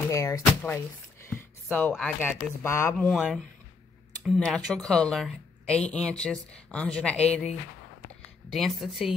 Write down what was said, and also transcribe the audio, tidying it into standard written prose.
Hair is the place. So I got this Bob1 natural color, 8 inches, 180 density.